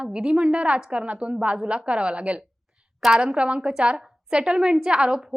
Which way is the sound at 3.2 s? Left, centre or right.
Right.